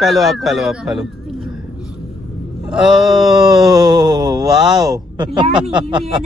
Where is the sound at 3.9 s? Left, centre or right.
Centre.